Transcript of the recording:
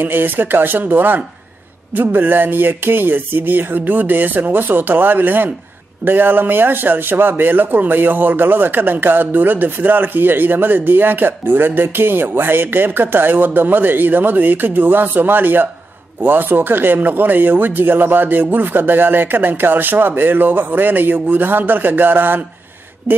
In ay iska kaashan doonaan Jubbaland iyo Kenya sidii xuduudda aysan uga soo tallaabi lahayn dagaalamayaasha Al-Shabaab ee la kulmaya howlgallada ka dhanka ah dowladda federaalka iyo ciidamada deegaanka. Dowladda Kenya waxay qeyb ka tahay wadamada ciidamadu ay ka joogaan Soomaaliya, kuwaasoo ka qeyb noqonaya wejiga labaad ee gulufka dagaal ee ka dhanka Al-Shabaab ee looga xureynayo guud ahaan dalka, gaar ahaan.